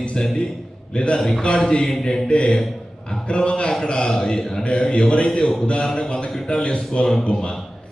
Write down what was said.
చేయించండి లేదా రికార్డ్ చేయండి అంటే అక్రమంగా అక్కడ అంటే ఎవరైతే ఉదాహరణకు 100 క్వింటాలు వేసుకోవాలనుకోమా,